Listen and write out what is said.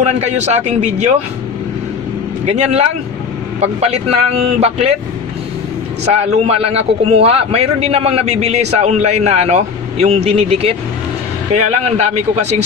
Kayo sa aking video. Ganyan lang, pagpalit ng backlit, sa luma lang ako kumuha. Mayroon din namang nabibili sa online na ano, yung dinidikit. Kaya lang ang dami ko kasing